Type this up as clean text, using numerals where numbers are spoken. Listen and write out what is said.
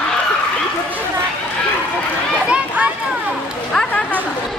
あとあとあと。